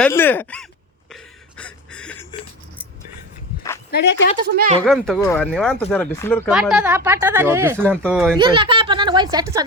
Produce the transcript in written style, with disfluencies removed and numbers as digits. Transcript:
ಎಲ್ಲಿ? ನಡಿಯತ್ತೆ ಹೇಳ್ತ ಸುಮ್ಮನೆ. ಹೋಗನ್ ತಗೋ, ನೀವಂತ ಜರ ಬಿಸಿಲು. ಪಟ್ಟದ ಪಟ್ಟದ. ಬಿಸಿಲು ಅಂತ. ಇರ್ಲಕ್ಕಪ್ಪ, ನನಗೆ ಒಯ್ದು ಸೆಟ್.